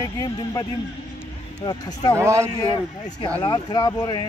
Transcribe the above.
Game दिन ब दिन खस्ता हो रही है, इसके हालात ख़राब हो रहे हैं।